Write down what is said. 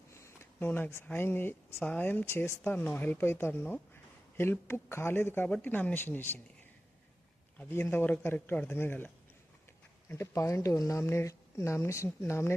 నువ్వు నాకు సహాయం చేస్తా అన్నావు, హెల్ప్ అవుతా అన్నావు, హెల్ప్ కాలేదు కాబట్టి నామినేషన్ చేసింది. అది ఎంతవరకు కరెక్ట్ అర్థమే కాలే. అంటే పాయింట్ నామినేట్.